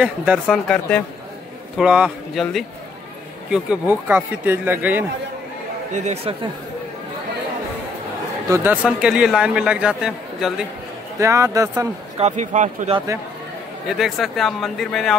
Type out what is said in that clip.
दर्शन करते हैं थोड़ा जल्दी, क्योंकि भूख काफ़ी तेज़ लग गई है ना। ये देख सकते हैं, तो दर्शन के लिए लाइन में लग जाते हैं जल्दी। तो यहाँ दर्शन काफ़ी फास्ट हो जाते हैं। ये देख सकते हैं आप मंदिर मैंने।